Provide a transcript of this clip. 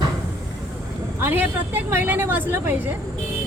आणि हे प्रत्येक महिलेने वाचलं पाहिजे.